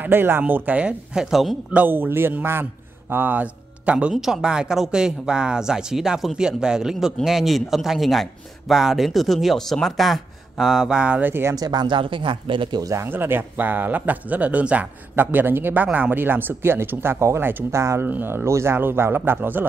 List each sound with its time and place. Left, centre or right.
0.0 s speech: right; by 1.6 s centre
1.7 s a man's voice: right
4.1 s a man's voice: centre; by 11.5 s right
11.5 s speech: right
12.8 s speech: right
13.1 s speech: right
18.0 s speech: right